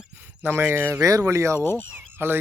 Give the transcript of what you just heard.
நம்ம வேர் வழியாவோ அல்லது